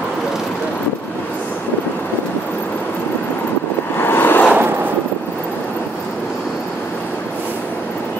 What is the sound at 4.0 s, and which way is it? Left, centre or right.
Vehicle, left.